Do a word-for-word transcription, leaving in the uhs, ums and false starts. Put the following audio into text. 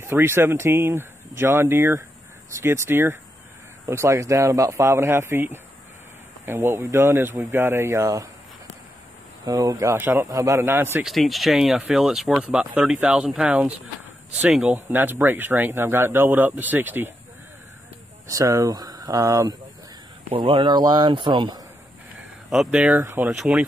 three seventeen John Deere skid steer. Looks like it's down about five and a half feet. And what we've done is we've got a, uh, oh gosh, I don't know, about a nine sixteenths chain. I feel it's worth about thirty thousand pounds single, and that's brake strength. And I've got it doubled up to sixty. So um, we're running our line from up there on a twenty.